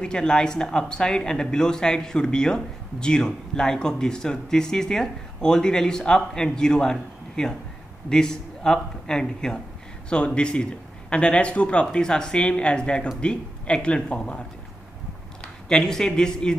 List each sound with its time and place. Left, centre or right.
0.0 s a man's voice: centre
15.7 s speech: centre